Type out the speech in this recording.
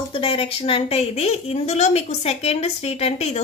South direction అంటే ఇది. ఇందులో మీకు సెకండ్ స్ట్రీట్ అంటే ఇది.